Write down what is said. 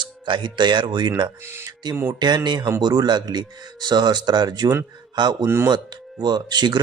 काही तयार होईना. ती मोठ्याने हंबरू लागली. सहस्रार्जुन हा उन्मत्त व शीघ्र.